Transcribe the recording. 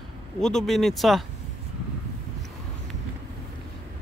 Udubinica.